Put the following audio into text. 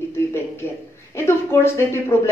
Ditoy Benguet. And of course, ditoy problema.